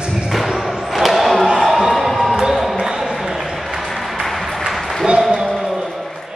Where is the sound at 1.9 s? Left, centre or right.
Centre.